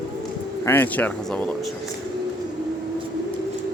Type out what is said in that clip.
А черга за водою ще раз.